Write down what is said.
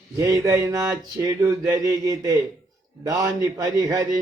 ఏదైనా చెడు జరిగితే దాన్ని.